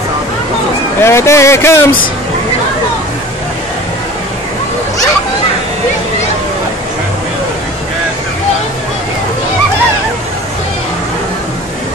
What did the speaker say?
Yeah, right there, here it comes.